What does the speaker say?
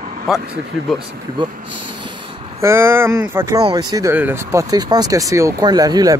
Ouais, c'est plus bas, c'est plus bas. Fait que là, on va essayer de le spotter. Je pense que c'est au coin de la rue là.